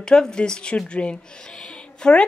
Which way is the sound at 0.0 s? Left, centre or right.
Centre.